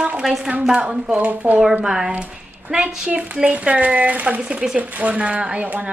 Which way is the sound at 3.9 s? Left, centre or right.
Right.